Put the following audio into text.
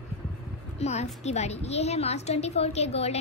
Mask की बारी। ये है मास्क 24K gold.